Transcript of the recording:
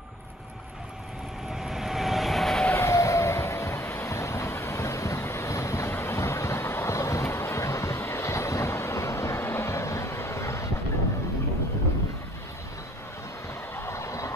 (no speech)